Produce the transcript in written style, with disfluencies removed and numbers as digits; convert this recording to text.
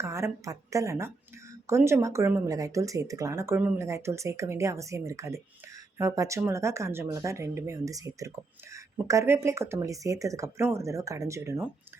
காரம் பத்தலைன்னா கொஞ்சமாக குழம்பு மிளகாய்த்தூள் சேர்த்துக்கலாம். ஆனால் குழம்பு மிளகாய்த்தூள் சேர்க்க வேண்டிய அவசியம் இருக்காது. நம்ம பச்சை மிளகா, காஞ்ச மிளகா ரெண்டுமே வந்து சேர்த்துருக்கோம். நம்ம கருவேப்பிலை கொத்தமல்லி சேர்த்ததுக்கப்புறம் ஒரு தடவை கடைஞ்சி விடணும்.